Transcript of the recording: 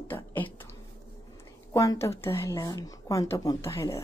Esto. ¿Cuánto ustedes le dan? ¿Cuánto puntaje le dan?